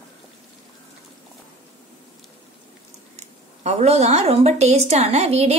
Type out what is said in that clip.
அவ்வளோதான், ரொம்ப டேஸ்டான வீடே.